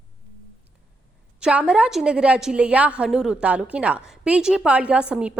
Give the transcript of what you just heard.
ಚಾಮರಾಜನಗರ ಜಿಲ್ಲೆಯ ಹನೂರು ತಾಲೂಕಿನ ಪಿಜಿಪಾಳ್ಯ ಸಮೀಪ.